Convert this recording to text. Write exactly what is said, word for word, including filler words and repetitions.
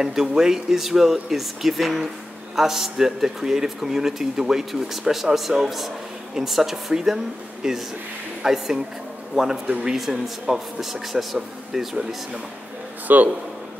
And the way Israel is giving us, the, the creative community, the way to express ourselves in such a freedom is, I think, one of the reasons of the success of the Israeli cinema. So,